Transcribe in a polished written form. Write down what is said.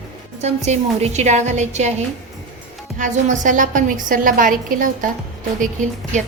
चमचे मोहरीची डाळ घालायची आहे. हा जो मसाला आपण मिक्सरला बारीक केला होता तो देखील यात.